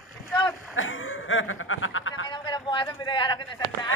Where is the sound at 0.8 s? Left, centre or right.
Left.